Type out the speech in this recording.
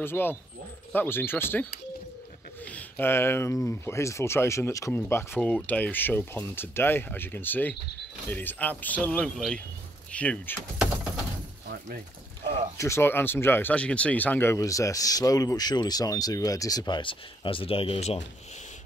As well. That was interesting. But here's the filtration that's coming back for Dave's show pond today. As you can see, it is absolutely huge. Like me. Just like Handsome Joe. So as you can see, his hangover's slowly but surely starting to dissipate as the day goes on.